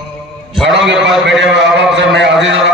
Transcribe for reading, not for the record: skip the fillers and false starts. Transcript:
झाड़ों के पास बैठे हुए अहबाब से मैं अजीज।